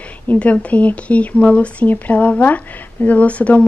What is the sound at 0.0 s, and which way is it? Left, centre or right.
Speech, left.